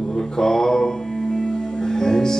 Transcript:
Recall a hazy.